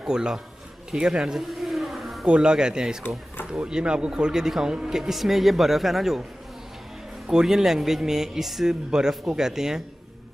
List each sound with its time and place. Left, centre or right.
0.0 s speech: centre
1.5 s a sound: centre
2.2 s speech: centre
7.2 s speech: centre